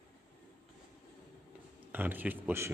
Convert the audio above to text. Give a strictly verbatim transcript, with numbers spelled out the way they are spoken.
Erkek başı.